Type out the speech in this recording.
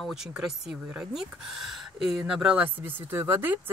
Очень красивый родник. И набрала себе святой воды.